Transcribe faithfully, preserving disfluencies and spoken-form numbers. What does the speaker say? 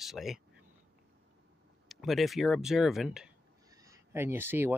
But if you're observant and you see what